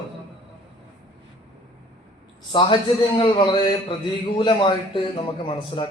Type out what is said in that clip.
സാഹചര്യങ്ങൾ വളരെ പ്രതികൂലമായിട്ട് നമുക്ക് മനസ്സിലാക്കാൻ.